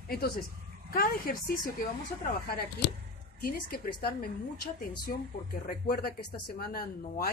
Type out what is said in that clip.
Entonces, cada ejercicio que vamos a trabajar aquí, tienes que prestarme mucha atención porque recuerda que esta semana no hay